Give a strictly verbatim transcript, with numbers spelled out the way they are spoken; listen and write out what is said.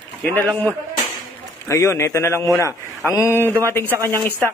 Yun na lang mo. Ayun, ito na lang muna. Ang dumating sa kanyang stock.